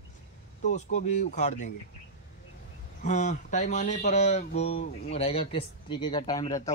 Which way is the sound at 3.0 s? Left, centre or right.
Left.